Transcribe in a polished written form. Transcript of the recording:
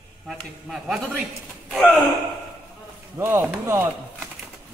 Mati, mat. 1, 2, 3. Go, bunot.